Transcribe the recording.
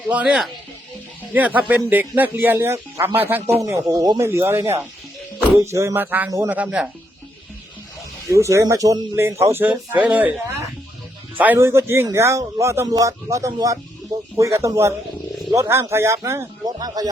รอเนี่ย ถ้าเป็นเด็กนักเรียนเนี่ยขับมาทางตรงเนี่ยโอ้โหไม่เหลือเลยเนี่ยอยู่เฉยมาทางนู้นนะครับ เนี่ย อยู่เฉยมาชนเลนเขาเฉยเฉยเลย สายลุยก็จริงเดี๋ยวรอตำรวจรอตำรวจคุยกับตำรวจรถห้ามขยับนะรถห้ามขยับ